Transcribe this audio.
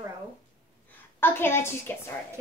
Okay, let's just get started.